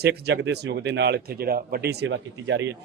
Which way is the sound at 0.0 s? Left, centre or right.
Right.